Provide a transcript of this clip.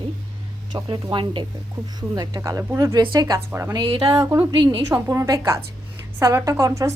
Chocolate wine টাইপের, খুব সুন্দর একটা কালার। পুরো ড্রেসটাই কাজ করা, মানে এটা কোনো প্রিন্ট নেই, সম্পূর্ণটাই কাজ। সালোয়ারটা কন্ট্রাস্ট।